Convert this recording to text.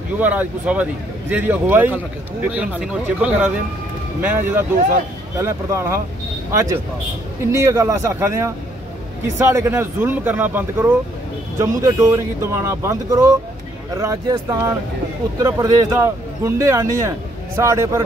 युवा राजपूत सभा दी, जेह्दी अगुवाई विक्रम सिंह होर चिब करा दे न, में जेह्दा 2 साल पैह्लें प्रधान हा। अज्ज इन्नी गै गल्ल अस आखा दे आं कि साढ़े कन्नै जुल्म करना बंद करो, जम्मू दे डोगरें गी दबाना बंद करो। राजस्थान, उत्तर प्रदेश दा गुंडे आनियै साढ़े पर।